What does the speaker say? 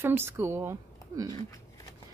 From school.